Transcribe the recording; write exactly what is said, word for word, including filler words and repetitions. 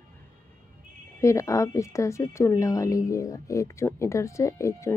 फिर आप इस तरह से चून लगा लीजिएगा, एक चून इधर से एक चून।